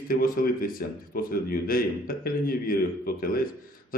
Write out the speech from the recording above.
Оселитися, хто серед юдеїв та еллінів віри, хто телець.